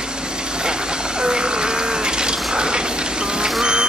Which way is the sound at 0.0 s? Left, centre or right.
Right.